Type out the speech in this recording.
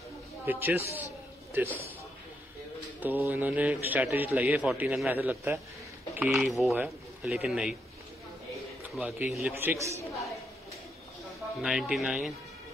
Which is this. तो इन्होंने एक स्ट्रैटेजी लाई है, 49 में ऐसा लगता है कि वो है, लेकिन नहीं। बाकी लिपस्टिक्स 99।